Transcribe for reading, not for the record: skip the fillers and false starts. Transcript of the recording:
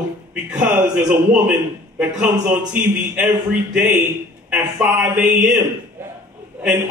Because there's a woman that comes on TV every day at 5 a.m. And